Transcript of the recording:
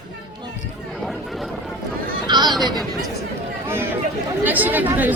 아, 네네네. 죄송해요. 한 시간 기다려.